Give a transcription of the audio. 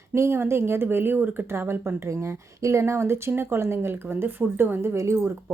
நீங்கள் வந்து எங்கேயாவது வெளியூருக்கு ட்ராவல் பண்ணுறீங்க, இல்லைன்னா வந்து சின்ன குழந்தைங்களுக்கு வந்து ஃபுட்டு வந்து வெளியூருக்கு.